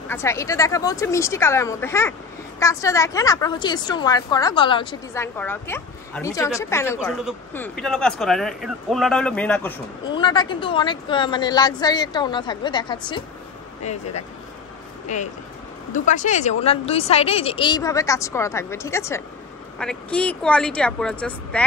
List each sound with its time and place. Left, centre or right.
0.1 s a woman's voice: centre
15.1 s a woman's voice: left; by 21.6 s centre